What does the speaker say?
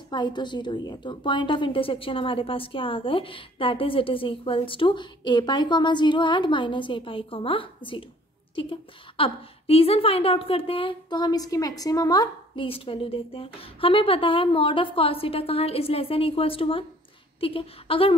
पाई तो ज़ीरो ही है। तो point of intersection हमारे पास क्या आ गए, that is it is equals to a pi comma 0 and minus a pi comma 0। ठीक है, अब reason find out करते हैं तो हम इसकी मैक्सिमम और लीस्ट वैल्यू देखते हैं। हमें पता है mod of cos theta कहाँ is less than equals to 1। ठीक है, अगर